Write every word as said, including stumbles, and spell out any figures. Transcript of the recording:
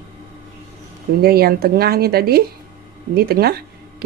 Kemudian yang tengah ni tadi, ni tengah.